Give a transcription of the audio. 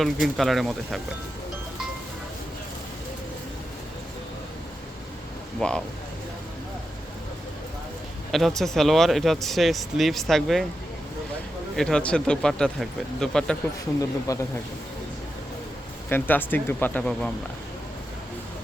Green কালারের মধ্যে থাকবে। ওয়াও, এটা হচ্ছে সালোয়ার, এটা হচ্ছে স্লিভস থাকবে, এটা হচ্ছে দোপাট্টা থাকবে। দোপাট্টা খুব সুন্দর দোপাট্টা থাকবে, ফ্যান্টাস্টিক দোপাট্টা পাবো আমরা।